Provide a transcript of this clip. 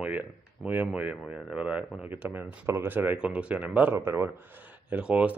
Muy bien, muy bien, muy bien, muy bien, de verdad. Bueno, aquí también, por lo que se ve, hay conducción en barro, pero bueno, el juego está